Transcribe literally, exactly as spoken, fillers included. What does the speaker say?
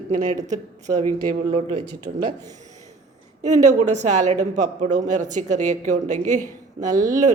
ഇങ്ങനെ എടുത്ത് സെർവിങ് ടേബിളിലോട്ട് വെച്ചിട്ടുണ്ട്. ഇതിന്റെ കൂടെ സാലഡും പപ്പടവും ഇറച്ചിക്കറിയൊക്കെ ഉണ്ടെങ്കിൽ നല്ലൊരു.